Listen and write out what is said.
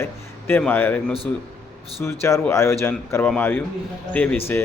તે માર્ગનું સુચારુ આયોજન કરવામાં આવ્યું તે વિશે.